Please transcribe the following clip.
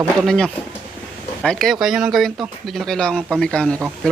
Motor ninyo. Kahit kayo, kaya nyo nang gawin to. Hindi nyo na kailangan magpa-mekaniko. Pero